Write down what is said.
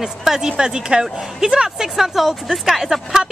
His fuzzy, fuzzy coat. He's about 6 months old, so this guy is a puppy.